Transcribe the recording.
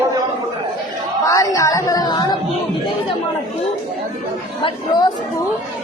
பாருங்க, அழகழகான பூ, விதவிதமான பூ, பட் ரோஸ் பூ.